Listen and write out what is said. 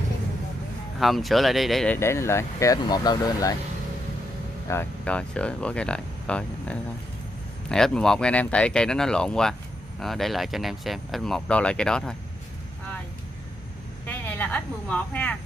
Không, sửa lại đi, để lên lại. Cây S11 đâu đưa lên lại. Rồi, rồi sửa bố cây lại. Rồi, để thôi. Này S11 nha anh em, tại cây đó nó lộn qua. Đó, để lại cho anh em xem. S11 đo lại cây đó thôi. Rồi. Cây này là S11 ha.